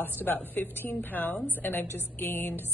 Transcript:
Lost about 15 pounds and I've just gained